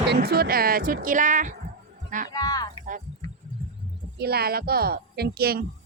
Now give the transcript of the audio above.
เป็นชุดกีฬา นะ กีฬา ครับ ชุดกีฬาแล้วก็กางเกง